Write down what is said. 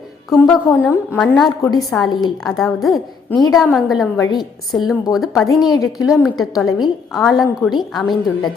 கும்பகோணம் மன்னார்குடி சாலையில், அதாவது நீடாமங்கலம் வழி செல்லும் போது 17 கிலோமீட்டர் தொலைவில் ஆலங்குடி அமைந்துள்ளது.